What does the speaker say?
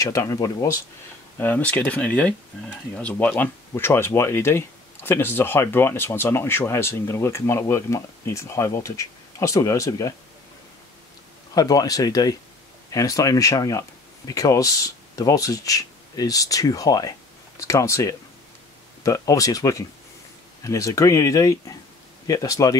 I don't remember what it was. Let's get a different LED. Here goes a white one. We'll try this white LED. I think this is a high brightness one, so I'm not sure how it's even going to work. It might not work, it might need high voltage. Oh, it still goes, there we go. High brightness LED, and it's not even showing up because the voltage is too high. Can't see it. But obviously it's working. And there's a green LED. Yeah, that's lighting.